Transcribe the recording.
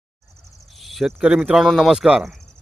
शेतकरी मित्रांनो, नमस्कार.